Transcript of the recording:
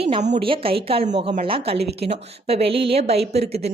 நம்முடைய கை கால் முகமெல்லாம் கழுவிக்கணும். இப்போ வெளியிலேயே பைப்பு இருக்குதுன்னா.